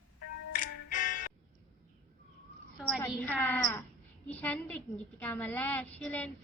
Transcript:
สวัสดีค่ะ ดิฉันเด็กหญิงกิติกามาแล่ชื่อเล่น